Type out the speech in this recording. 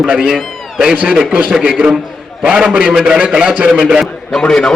பண்ணாதீங்க. தயவு செய்து ரெக்வஸ்டா கேட்கிறோம். பாரம்பரியம் என்றாலே, கலாச்சாரம் என்றால் நம்முடைய.